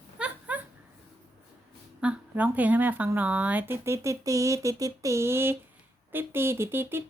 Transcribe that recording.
อ่ะร้องเพลงให้แม่ฟังหน่อย ติ๊ดติ๊ดติ๊ดติ๊ดติ๊ดติ๊ดติ๊ดติ๊ดติ๊ดติ๊ดติ๊ด